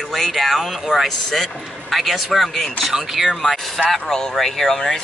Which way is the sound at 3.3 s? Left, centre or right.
Centre.